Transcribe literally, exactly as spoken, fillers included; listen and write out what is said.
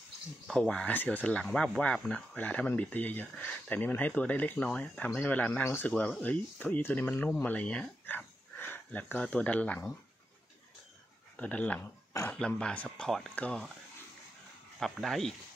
ผวาเสียวสันหลังวาบวาบนะเวลาถ้ามันบิดได้เยอะๆแต่นี่มันให้ตัวได้เล็กน้อยทำให้เวลานั่งรู้สึกว่าเอ้ยเก้าอี้ตัวนี้มันนุ่มอะไรเงี้ยครับ แล้วก็ตัวดันหลัง ตัวดันหลัง lumbar support ก็ ปรับได้อีก